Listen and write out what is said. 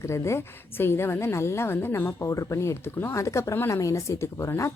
So இதை வந்து நல்லா வந்து நம்ம பவுடர் பண்ணி எடுத்துக்கணும். அதுக்கப்புறமா நம்ம என்ன சேர்த்துக்க போகிறோம்னா